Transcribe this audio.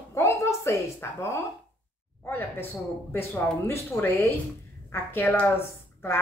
Com vocês, tá bom? Olha, pessoal, misturei aquelas.